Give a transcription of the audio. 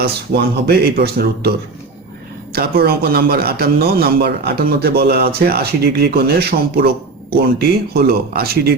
1 হবে এই প্রশ্নের উত্তর। তারপর অঙ্ক নাম্বার 58। নাম্বার 58-তে বলা আছে 80 ডিগ্রি কোণের সম্পূরক কোণটি হলো। 80।